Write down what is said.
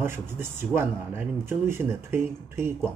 手机的习惯呢，来给你针对性的推广。